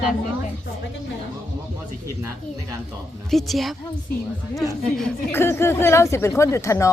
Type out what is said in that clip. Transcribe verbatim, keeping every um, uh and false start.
ว่าสิคิดนะในการตอบนะ พี่เจี๊ยบ คือคือคือเราสิเป็นคนอยู่ถนอ